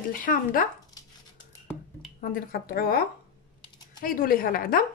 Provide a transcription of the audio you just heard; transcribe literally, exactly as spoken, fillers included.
الحامضه غادي نقطعوها، حيدوا ليها العظم.